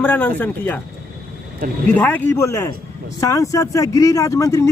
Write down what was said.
आमरण अनशन किया। विधायक जी बोल रहे हैं, सांसद से गृह राज्य मंत्री।